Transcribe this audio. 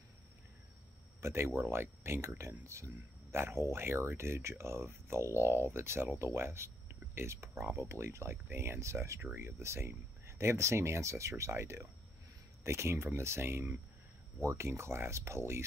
But they were like Pinkertons, and that whole heritage of the law that settled the West is probably like the ancestry of the same. They have the same ancestors I do. They came from the same working class police.